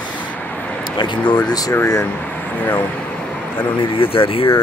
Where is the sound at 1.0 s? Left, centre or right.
Left.